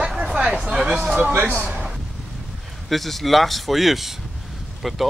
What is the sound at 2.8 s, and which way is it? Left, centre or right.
Speech, centre.